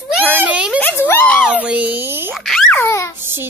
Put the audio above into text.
Her name is Holly. She